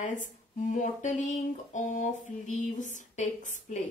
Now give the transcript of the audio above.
As mottling of leaves takes place.